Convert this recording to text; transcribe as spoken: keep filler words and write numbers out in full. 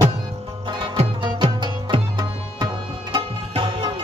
(no speech)